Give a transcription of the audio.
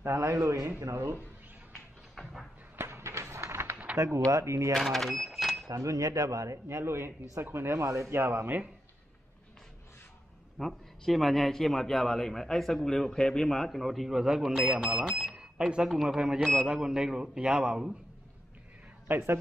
လှန်လိုက်လို့ရင်ကျွန်တော်တို့စက္ကူကဒီနေရာမှာဒါမျိုးညက်တတ်ပါတယ်။ညက်လို့ရင်ဒီစက်ခွင်ထဲမှာလည်းပြပါမယ်နော်။ရှေ့မှာညက်ရှေ့မှာပြပါလိမ့်မယ်။အဲ့စက္ကူလေးကိုဖယ်ပြီးမှကျွန်တော်ဒီ reset ကိုနှိပ်ရမှာပါ။အဲ့စက္ကူမဖယ်မချင်း reset ကိုနှိပ်လို့မရပါဘူး။အဲ့စက္